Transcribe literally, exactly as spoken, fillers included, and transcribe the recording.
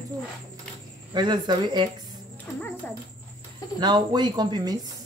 Rachel sabi X. Now, where you come be miss?